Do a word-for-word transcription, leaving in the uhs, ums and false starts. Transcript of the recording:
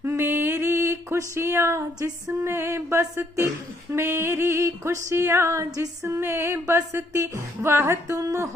मेरी खुशियाँ जिसमें बसती, मेरी खुशियाँ जिसमें बसती, वह तुम।